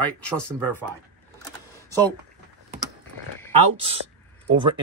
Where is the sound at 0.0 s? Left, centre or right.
Centre.